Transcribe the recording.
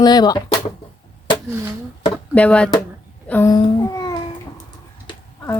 เลยบ่ แบบว่า อ๋อ